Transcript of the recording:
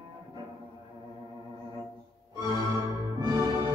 (no speech)